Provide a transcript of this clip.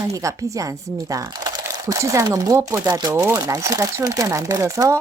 피지 않습니다. 고추장은 무엇보다도 날씨가 추울 때 만들어서